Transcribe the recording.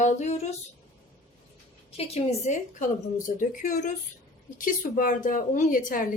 Yağlıyoruz. Kekimizi kalıbımıza döküyoruz. 2 su bardağı un yeterli.